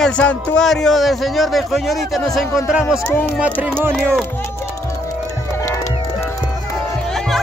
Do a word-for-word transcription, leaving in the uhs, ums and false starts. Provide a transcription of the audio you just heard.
El santuario del Señor de Qoyllurit'i nos encontramos con un matrimonio.